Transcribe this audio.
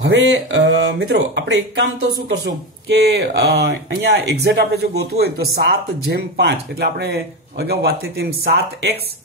હવે મિત્રો, આપણે એક કામ તો શું કરશું કે અહીંયા એક્ઝેક્ટ આપણે જો ગોતવું હોય તો 7 જેમ 5, એટલે આપણે અગાઉ વાત થઈ તેમ 7 એક્સ.